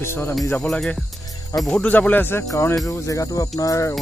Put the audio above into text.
পিছত আমি যাব লাগে আৰু বহুত দূৰ যাবলৈ আছে, কাৰণ এইটো জেগাটো আপোনাৰ।